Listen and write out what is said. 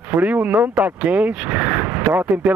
Frio, não tá quente, tá uma temperatura.